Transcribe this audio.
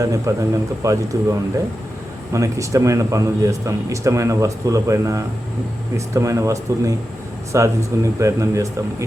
అనే పదం కనుక పాజిటివ్గా ఉంటే మనకి ఇష్టమైన పనులు చేస్తాం, ఇష్టమైన వస్తువులపైన ఇష్టమైన వస్తువుల్ని సాధించుకునే ప్రయత్నం చేస్తాం.